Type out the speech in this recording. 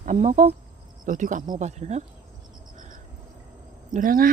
안 먹어? 너도 이거 안 먹어봐서 그러나? 노랑아.